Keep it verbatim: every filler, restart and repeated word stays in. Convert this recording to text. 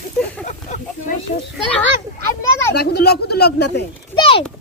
Rakhu to lok to lok nate. De.